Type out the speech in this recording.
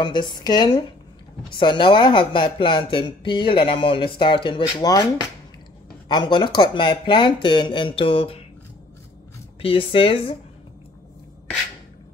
From the skin. So now I have my plantain peeled and I'm only starting with one. I'm going to cut my plantain into pieces.